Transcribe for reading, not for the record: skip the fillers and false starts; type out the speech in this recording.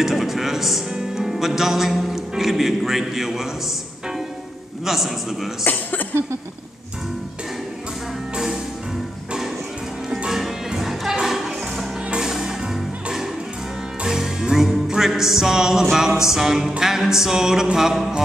Of a curse, but darling, it could be a great deal worse. Thus ends the verse. Rupric's all about the sun and soda pop.